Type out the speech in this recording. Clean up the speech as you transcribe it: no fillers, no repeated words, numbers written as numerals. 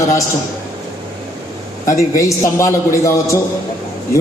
రాష్ట్రం. అది 1000 స్తంభాల గుడి కావచ్చు.